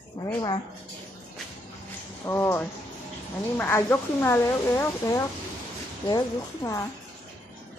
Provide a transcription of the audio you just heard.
มานี่มา โอ้ย มานี่มาอ่ะยกขึ้นมาเร็วเร็วเร็ว เร็วยกขึ้นมา